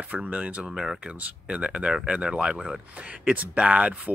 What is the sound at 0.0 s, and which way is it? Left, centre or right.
Speech, right.